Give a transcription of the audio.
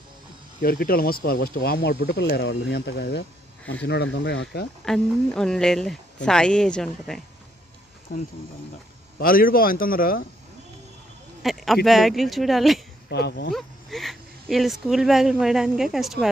ఎవరి కిట్టు వాళ్ళు మోసుకోవాలి ఫస్ట్. వాము వాళ్ళు పుట్టపిల్లలేరా వాళ్ళు, నీ అంత కాదు, మన చిన్నోడు అంత ఉండరు అక్క. ఉండలేదు, సాయి ఏజ్ ఉంటుంది. వాళ్ళు చూడు బావ ఎంత ఉన్నారో. ఆ బ్యాగులు చూడాలి పాపం. వీళ్ళు స్కూల్ బ్యాగులు మోయడానికే కష్టపడుతున్నారు.